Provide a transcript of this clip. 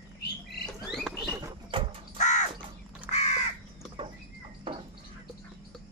(no speech)